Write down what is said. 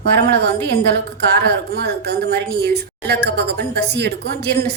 வரமிளகா வந்து எந்த அளவுக்கு காரம் இருக்குமோ அதுக்கு தகுந்த மாதிரி நீங்கள் யூஸ். நல்லா கப கபன்னு பசி எடுக்கும். ஜீரண.